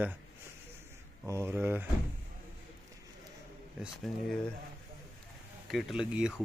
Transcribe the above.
और इसमें ये किट लगी है।